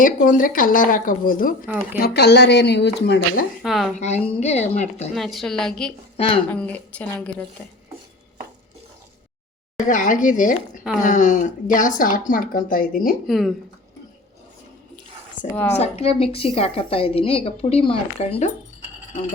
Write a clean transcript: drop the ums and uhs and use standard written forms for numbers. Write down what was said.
ಬೇಕು ಅಂದರೆ ಕಲ್ಲರ್ ಹಾಕೋಬೋದು. ನಾವು ಕಲ್ಲರ್ ಏನು ಯೂಸ್ ಮಾಡಲ್ಲ. ಹಂಗೆ ಮಾಡ್ತಾ ಇದ್ದೀವಿ. ನ್ಯಾಚುರಲ್ ಆಗಿ. ಹಂಗೆ ಚೆನ್ನಾಗಿರುತ್ತೆ. ಈಗ ಆಗಿದೆ. ಗ್ಯಾಸ್ ಆಫ್ ಮಾಡ್ಕೊತಾ ಇದ್ದೀನಿ. ಸರಿ, ಸಕ್ಕರೆ ಮಿಕ್ಸಿಗೆ ಹಾಕತ್ತಾ ಇದ್ದೀನಿ. ಈಗ ಪುಡಿ ಮಾಡ್ಕೊಂಡು.